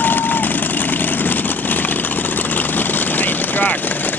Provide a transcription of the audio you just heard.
Nice truck.